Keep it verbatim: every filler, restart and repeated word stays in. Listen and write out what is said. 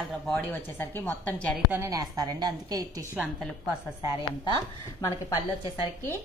Body వచ్చేసరికి మొత్తం జరీతోనే నేస్తారండి, అందుకే ఈ టిష్యూ అంత లుక్ వస్తుంది శారీ అంతా. మనకి పళ్ళు వచ్చేసరికి.